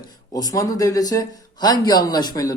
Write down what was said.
Osmanlı Devleti hangi anlaşmayla